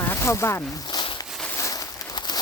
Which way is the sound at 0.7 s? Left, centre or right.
Left.